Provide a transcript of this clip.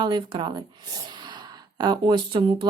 і вкрали. Ось в цьому плані.